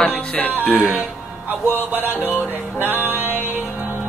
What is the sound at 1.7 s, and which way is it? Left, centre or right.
Music, right.